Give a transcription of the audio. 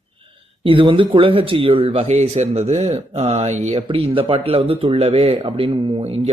இது வந்து குழகச்சியுள் வகையை சேர்ந்தது. எப்படி இந்த பாட்டில் வந்து துள்ளவே அப்படின்னு இங்கே.